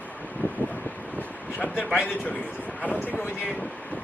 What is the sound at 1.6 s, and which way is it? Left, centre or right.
Speech, left.